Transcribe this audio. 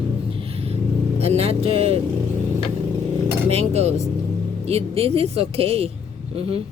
Another mangoes. This is okay.